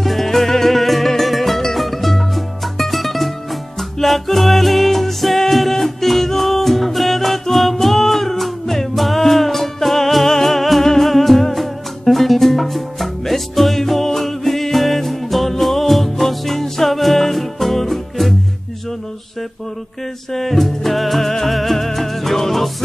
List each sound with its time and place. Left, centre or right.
0.0 s music: centre
20.3 s music: centre